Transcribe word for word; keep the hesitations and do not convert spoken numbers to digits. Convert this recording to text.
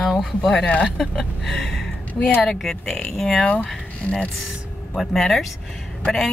But uh, we had a good day, you know, and that's what matters. But anyway.